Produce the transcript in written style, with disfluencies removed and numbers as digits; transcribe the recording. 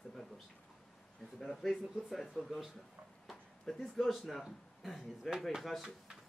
It's about Goshnach. And it's about a place in Chutz, it's called Goshnach. But this Goshnach is very, very chashuv.